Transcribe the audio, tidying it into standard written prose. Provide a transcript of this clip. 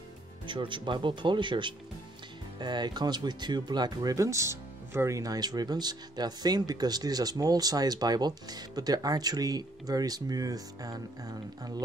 Church Bible Publishers. It comes with two black ribbons, very nice ribbons. They are thin because this is a small size Bible, but they're actually very smooth and